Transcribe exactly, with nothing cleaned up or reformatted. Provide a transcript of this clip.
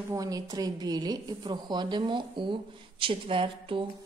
Червоні, три білі і проходимо у четверту.